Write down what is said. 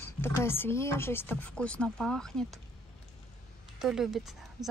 Такая свежесть, так вкусно пахнет. Кто любит.